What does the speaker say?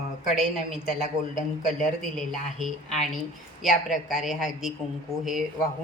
कडेनं मी त्याला golden colour दिलेला आहे आणि या प्रकारे हळदी कुंकू हे वाहून.